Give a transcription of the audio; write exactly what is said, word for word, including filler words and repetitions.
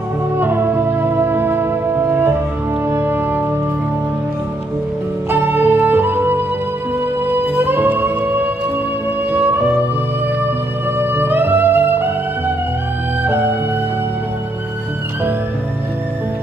(no speech)